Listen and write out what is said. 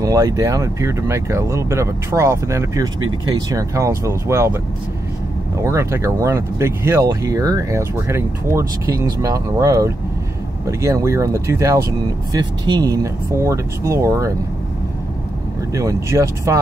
Laid down, it appeared to make a little bit of a trough, and that appears to be the case here in Collinsville as well. But we're going to take a run at the big hill here as we're heading towards Kings Mountain Road. But again, we are in the 2015 Ford Explorer, and we're doing just fine.